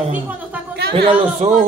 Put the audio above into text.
Pela los ojos.